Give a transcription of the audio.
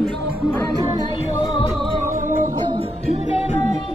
않아요. 그대만이.